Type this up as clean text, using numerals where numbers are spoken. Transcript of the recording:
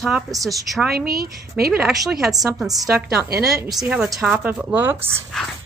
Top, it says try me. Maybe it actually had something stuck down in it. You see how the top of it looks?